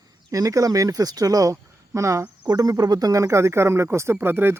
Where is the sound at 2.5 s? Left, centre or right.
Right.